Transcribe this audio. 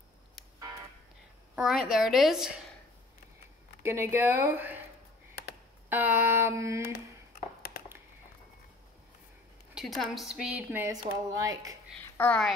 Alright, there it is. Gonna go. 2 times speed, may as well like. Alright.